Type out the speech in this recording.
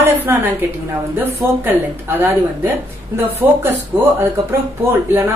எஃப்னா என்னன்னு கேட்டீங்கன்னா வந்து ஃபோக்கல் லென்த், அதாவது வந்து இந்த ஃபோக்கஸ்க்கோ அதுக்கப்புறம் போல் இல்லைன்னா.